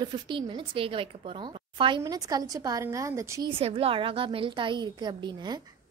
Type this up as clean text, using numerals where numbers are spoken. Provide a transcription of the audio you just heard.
ஒரு 15 மினிட்ஸ் வேக வைக்க போகிறோம். 5 மினிட்ஸ் கழித்து பாருங்கள், அந்த சீஸ் எவ்வளோ அழகாக மெல்ட் ஆகி இருக்குது அப்படின்னு.